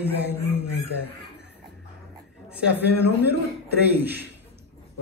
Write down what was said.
Linda, cara. Essa é a fêmea número 3.